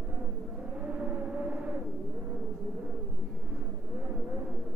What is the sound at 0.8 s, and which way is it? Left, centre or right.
Vehicle, right.